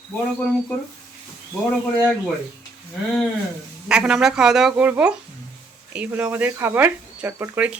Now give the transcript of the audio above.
বড় করে মুখ করো, বড় করে একবারে। হ্যাঁ, এখন আমরা খাওয়া দাওয়া করব। এই হলো আমাদের খাবার, চটপট করে।